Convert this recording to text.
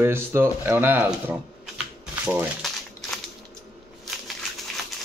Questo è un altro. Poi.